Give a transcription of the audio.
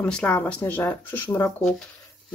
Myślałam właśnie, że w przyszłym roku